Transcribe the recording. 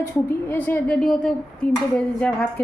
ছুটি, এসে রেডি হতে 3টে বেজে যায়, ভাত খেতে।